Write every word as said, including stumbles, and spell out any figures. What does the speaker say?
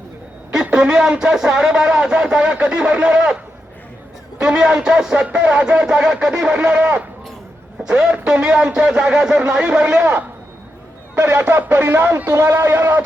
की तुम्ही आमच्या साडेबारा हजार जागा कधी भरणार आहात? तुम्ही आमच्या सत्तर हजार जागा कधी भरणार आहात? जर तुम्ही आमच्या जागा जर नाही भरल्या तर याचा परिणाम तुम्हाला या.